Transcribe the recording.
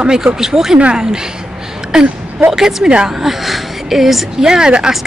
Makeup, just walking around, and what gets me there is, yeah, the ask.